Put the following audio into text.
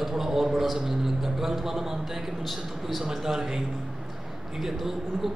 थोड़ा और बड़ा समझने लगता है, 12th वाला मानता है कि मुझसे तो कोई समझदार है ही नहीं, ठीक है। तो उनको।